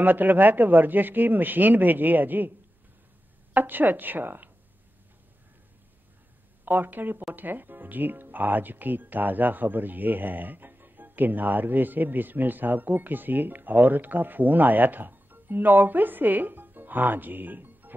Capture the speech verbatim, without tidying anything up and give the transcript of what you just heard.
मतलब है कि वर्जिश की मशीन भेजी है जी। अच्छा अच्छा, और क्या रिपोर्ट है? जी आज की ताज़ा खबर ये है कि नॉर्वे से बिस्मिल साहब को किसी औरत का फोन आया था। नॉर्वे से? हाँ जी।